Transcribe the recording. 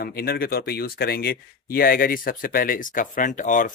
हम इनर के तौर पे यूज़ करेंगे। ये आएगा जी सबसे पहले इसका फ्रंट और।